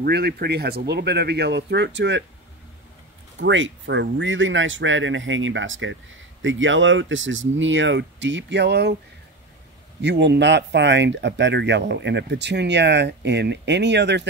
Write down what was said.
Really pretty, has a little bit of a yellow throat to it. Great for a really nice red in a hanging basket. The yellow, this is Neodeep Yellow. You will not find a better yellow in a petunia, in any other thing.